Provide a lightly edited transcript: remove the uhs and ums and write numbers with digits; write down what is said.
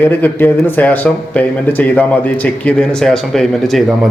കിട്ടിയതിന് ശേഷം പേയ്മെൻറ്റ് ചെയ്താൽ മതി, ചെക്ക് ചെയ്തതിന് ശേഷം പേയ്മെൻറ്റ് ചെയ്താൽ മതി.